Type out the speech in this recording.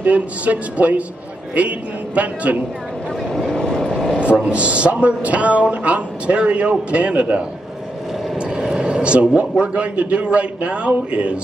In sixth place, Aiden Benton from Summertown, Ontario, Canada. So what we're going to do right now is